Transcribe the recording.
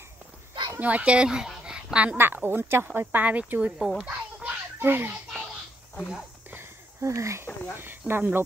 ញ័រជើងបានដាក់អូនចុះឲ្យប៉ាវាជួយពោះហើយដល់ម្លប់។